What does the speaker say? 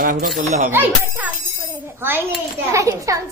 তাড়াহুড়ো করলে হবে না। হয়নি এটা।